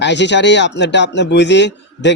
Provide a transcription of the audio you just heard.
আইসি সারি আপনারটা আপনি বুঝি।